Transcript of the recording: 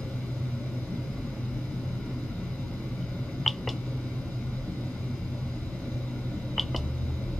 (no speech)